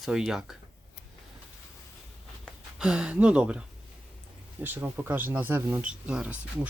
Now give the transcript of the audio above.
Co i jak. No dobra. Jeszcze wam pokażę na zewnątrz. Zaraz muszę.